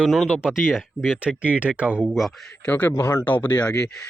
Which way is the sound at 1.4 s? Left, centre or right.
Right.